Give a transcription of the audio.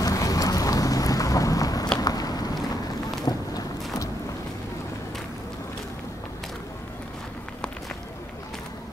(no speech)